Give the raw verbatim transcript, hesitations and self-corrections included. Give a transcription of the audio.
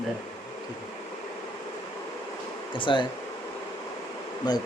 ठीक आहे. कसा आहे बायको?